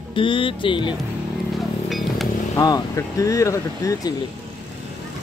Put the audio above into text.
Gede cilik. Ah, gede rasa gede cilik.